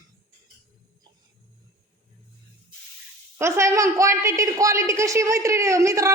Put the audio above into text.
कसं आहे मग क्वांटिटी क्वालिटी कशी मैत्रिणी मित्रा?